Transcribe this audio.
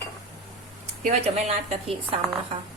พี่อ้อยจะไม่ราดกะทิซ้ำนะคะ